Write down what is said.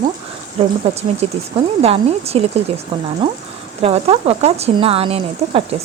2 పచ్చిమిర్చి తీసుకొని దాన్ని చిలుకలు చేసుకున్నాను. తర్వాత ఒక చిన్న ఆనియన్ అయితే కట్ చేసుకున్నాను.